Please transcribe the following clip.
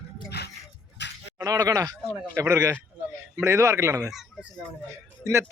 അണ്ണാ വണക്കണ, എവിടെ ഇരിക്ക? നമ്മൾ ഏത് മാർക്കറ്റിലാണത് ഇന്ന്?